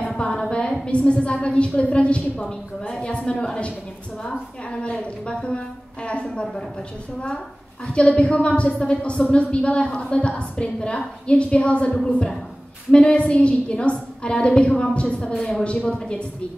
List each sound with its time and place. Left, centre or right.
0.2 s a sound: left
0.8 s a woman's voice: left
7.8 s a woman's voice: left
12.9 s a woman's voice: left